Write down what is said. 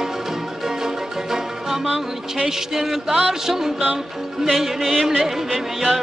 Aman keçdin qarşımdan, neylim leylim yar.